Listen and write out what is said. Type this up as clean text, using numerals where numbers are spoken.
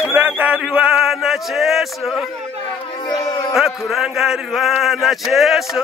Kurangarirwa naJesu, kurangarirwa naJesu.